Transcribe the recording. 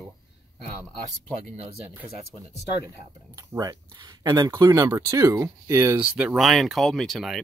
Us plugging those in, because that's when it started happening. Right. And then clue number two is that Ryan called me tonight.